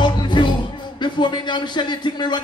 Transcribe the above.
Mountain View. Before me name Shelly, think me run.